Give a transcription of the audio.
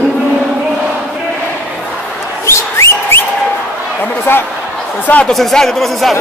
Vamos a empezar. Sensato, sensato, esto es sensato.